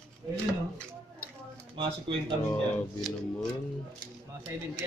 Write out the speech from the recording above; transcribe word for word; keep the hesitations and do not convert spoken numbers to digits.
Ayun, oh. Mga fifty mil yan. Grabe naman. Mga seventy.